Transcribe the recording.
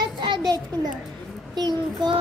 Sa na. Cinco.